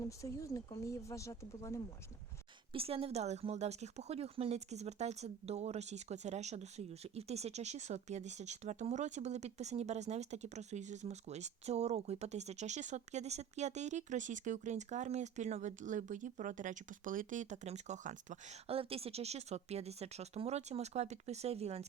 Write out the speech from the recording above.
Союзником її вважати було не можна. Після невдалих молдавських походів Хмельницький звертається до російського царя щодо союзу. І в 1654 році були підписані березневі статті про союз з Москвою. З цього року і по 1655 рік російська і українська армія спільно вели бої проти Речі Посполитої та Кримського ханства. Але в 1656 році Москва підписує Віленський